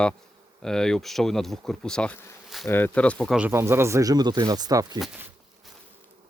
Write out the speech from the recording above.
Ją pszczoły na dwóch korpusach. Teraz pokażę Wam, zaraz zajrzymy do tej nadstawki.